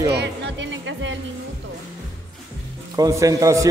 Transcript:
No tiene que hacer el minuto. Concentración.